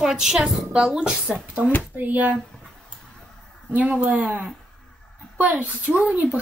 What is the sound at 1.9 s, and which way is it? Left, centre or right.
Speech, right.